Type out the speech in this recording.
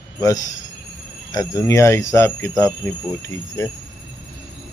બસ, આ દુનિયા હિસાબ કિતાબની પોથી છે.